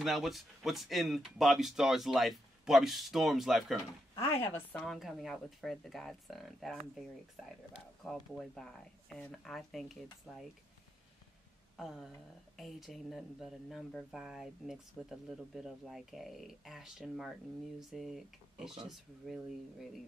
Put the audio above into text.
Now, what's in Bobbi Starr's life, Bobbi Storm's life currently? I have a song coming out with Fred the Godson that I'm very excited about called Boy Bye. And I think it's like age ain't nothing but a number vibe mixed with a little bit of like a Ashton Martin music. It's just really, really,